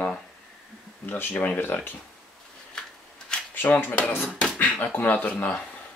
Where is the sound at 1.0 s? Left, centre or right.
Left.